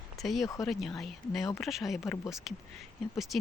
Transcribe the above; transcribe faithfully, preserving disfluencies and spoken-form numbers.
Це її охороняє, не ображає Барбоскін. Він постійно.